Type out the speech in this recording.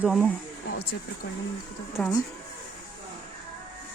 Дому. О, оце прикольно, мені подобається. Там.